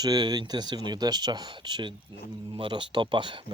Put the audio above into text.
Przy intensywnych deszczach czy roztopach.